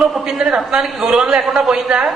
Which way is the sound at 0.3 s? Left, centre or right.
Centre.